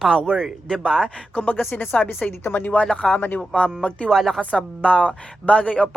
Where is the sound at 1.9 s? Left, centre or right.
Left.